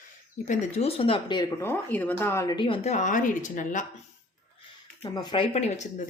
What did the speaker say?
இப்போ இந்த ஜூஸ் வந்து அப்படியே இருக்கட்டும். இது வந்து ஆல்ரெடி வந்து ஆறிடுச்சு நல்லா. நம்ம ஃப்ரை பண்ணி வச்சுருந்தது.